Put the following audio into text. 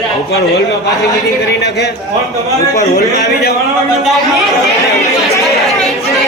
ઉપર હોલમાં પાછી મીટિંગ કરી નાખે. ઉપર હોલમાં આવી જાઓ.